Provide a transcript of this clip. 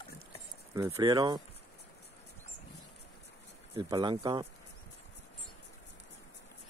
Con el friero, el palanca.